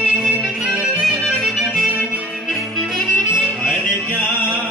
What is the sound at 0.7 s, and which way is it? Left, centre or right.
Music, right.